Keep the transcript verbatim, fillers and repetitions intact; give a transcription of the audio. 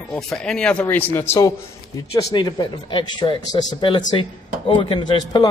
Or for any other reason at all, you just need a bit of extra accessibility. All we're gonna do is pull on.